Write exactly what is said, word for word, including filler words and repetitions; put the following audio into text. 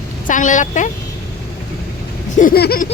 चांगलं लागतंय.